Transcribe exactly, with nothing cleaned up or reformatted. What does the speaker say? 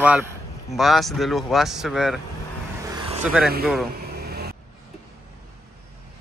Vas de lujo, vas super, super enduro.